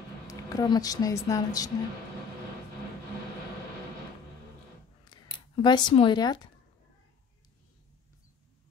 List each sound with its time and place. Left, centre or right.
0.3 s a woman's voice: centre
5.1 s speech: centre